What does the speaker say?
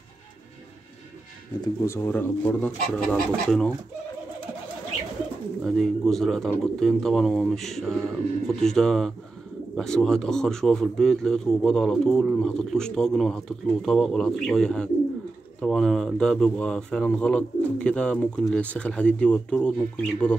ادي الجوز اهو رقد برضك، رقد على البطين اهو. ادي الجوز رقد على البطين. طبعا هو مش مكنتش ده بحسبه هيتأخر شوية في البيض، لقيته باض على طول، ما حطيتلوش طاجن ولا حطيت له طبق ولا حطيت له اي حاجة. طبعا ده بيبقى فعلا غلط كده، ممكن السيخ الحديد دي وهي بترقد ممكن البيضة.